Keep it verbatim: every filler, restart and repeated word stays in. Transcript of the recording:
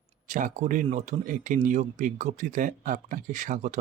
চাকুরির নতুন একটি নিয়োগ বিজ্ঞপ্তিতে আপনাকে স্বাগত।